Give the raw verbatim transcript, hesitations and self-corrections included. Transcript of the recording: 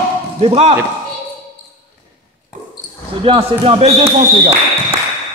Les bras. C'est bien, c'est bien. Belle défense, les gars.